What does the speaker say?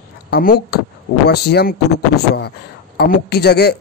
अमुक वश्यम कुरु कुरु स्वाहा। अमुक की जगह।